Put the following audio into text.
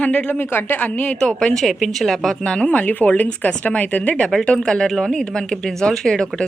100లో మీకు అంటే అన్నీ అయితే ఓపెన్ చేయించలేకపోతున్నాను, మళ్ళీ ఫోల్డింగ్స్ కష్టం అవుతుంది. డబల్ టోన్ కలర్లోని ఇది మనకి బ్రింజాల్ షేడ్ ఒకటి.